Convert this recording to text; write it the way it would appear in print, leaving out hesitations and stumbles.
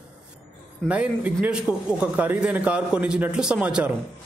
నయన్ విఘ్నేష్కు ఒక ఖరీదైన కారు కొనిచ్చినట్లు సమాచారం.